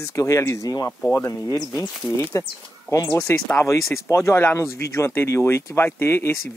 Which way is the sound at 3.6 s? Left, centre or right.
Left.